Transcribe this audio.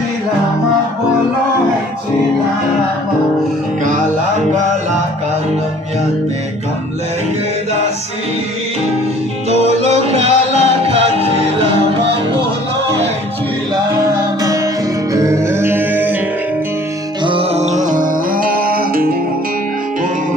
Lama bolo lama kala kala kanam yate kamle gedasi tolo kala khachi lama bolo lama.